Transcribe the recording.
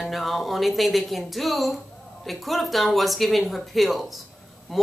And only thing they can do, they could have done, was giving her pills.